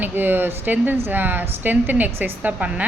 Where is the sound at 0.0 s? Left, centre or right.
Right.